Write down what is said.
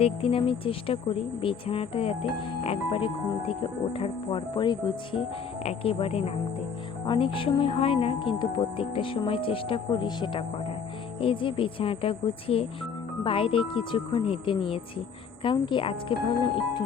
একদিন আমি চেষ্টা করি বিছানাটা যাতে একবারে ঘুম থেকে ওঠার পরপরই গুছিয়ে একেবারে নামতে। অনেক সময় হয় না, কিন্তু প্রত্যেকটা সময় চেষ্টা করি সেটা করার। এই যে বিছানাটা গুছিয়ে বাইরে কিছুক্ষণ হেঁটে নিয়েছি, কারণ কি আজকে ভাবলাম একটু।